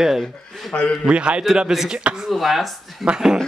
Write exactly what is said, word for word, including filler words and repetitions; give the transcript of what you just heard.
We hyped it up as This is the last.